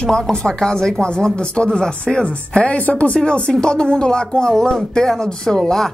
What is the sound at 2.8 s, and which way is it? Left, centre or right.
Speech, left.